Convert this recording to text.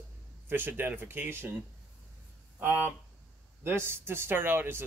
Fish identification. This, to start out, is a